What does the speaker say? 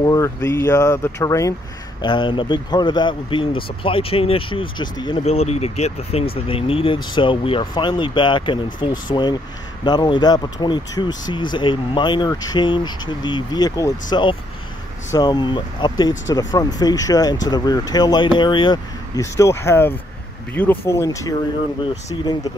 For the Terrain, and a big part of that being the supply chain issues, just the inability to get the things that they needed. So we are finally back and in full swing. Not only that, but 22 sees a minor change to the vehicle itself, some updates to the front fascia and to the rear taillight area. You still have beautiful interior and rear seating. The